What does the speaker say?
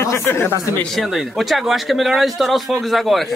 Ela tá se mexendo ainda. Ô, Thiago, eu acho que é melhor nós estourar os fogos agora, cara.